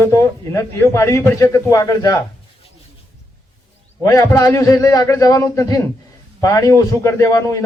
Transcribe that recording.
તો એને ટેવ પાડવી પડશે કે તું આગળ જા. હોય આપણે આલ્યું છે એટલે આગળ જવાનું જ નથી ને. પાણી ઓછું કરી દેવાનું.